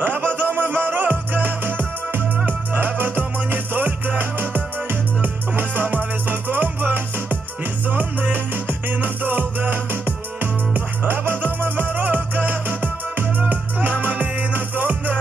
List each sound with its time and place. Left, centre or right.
0.0 s music: right
5.2 s music: right